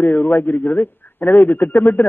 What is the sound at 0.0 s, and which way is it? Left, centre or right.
A man's voice, left.